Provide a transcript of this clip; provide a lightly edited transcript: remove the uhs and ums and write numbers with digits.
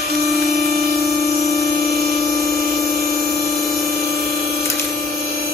(no speech)